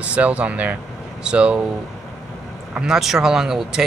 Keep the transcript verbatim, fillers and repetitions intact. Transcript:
Cells on there. So I'm not sure how long it will take.